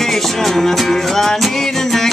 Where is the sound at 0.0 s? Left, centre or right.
Centre.